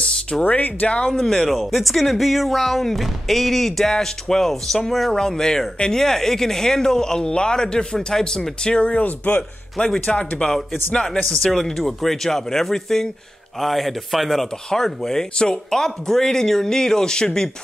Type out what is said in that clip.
Straight down the middle. It's gonna be around 80-12, somewhere around there. And yeah, it can handle a lot of different types of materials, but like we talked about, it's not necessarily gonna do a great job at everything. I had to find that out the hard way. So upgrading your needle should be